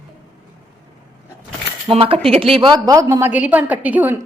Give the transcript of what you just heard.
Mamma कट्टी घेतली, बघ बघ, मम्मा गेली पण कट्टी घेऊन.